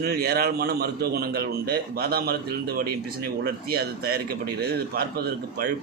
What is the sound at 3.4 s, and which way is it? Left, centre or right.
Speech, right.